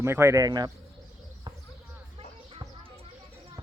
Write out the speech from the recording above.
ไม่ค่อยแรงนะครับ